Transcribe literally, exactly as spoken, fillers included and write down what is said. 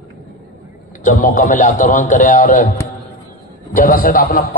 जब मौका मिले आक्रमण करे और जरा से अपना।